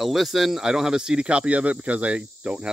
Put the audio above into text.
a listen. I don't have a CD copy of it because I don't have